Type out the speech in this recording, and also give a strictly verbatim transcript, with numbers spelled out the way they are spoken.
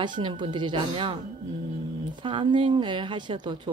하시는 분들이라면 음, 산행을 하셔도 좋.